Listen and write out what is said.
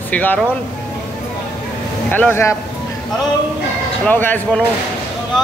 Cigar roll. Hello sir. Hello. Hello guys, बोलो।